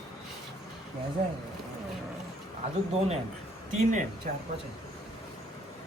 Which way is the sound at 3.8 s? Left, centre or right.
Right.